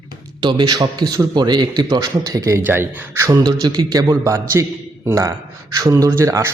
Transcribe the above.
তবে সবকিছুর পরে একটি প্রশ্ন থেকেই যায়, সৌন্দর্য কি কেবল বাহ্যিক? না, সৌন্দর্যের আসল।